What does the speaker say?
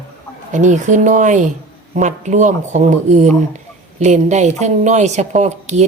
อันนี้คือนอยมัดรวมของมื้ออื่น เล่นได้เทิงนอยเฉพาะกิจ